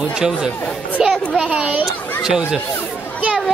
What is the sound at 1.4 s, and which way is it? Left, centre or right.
Speech, right.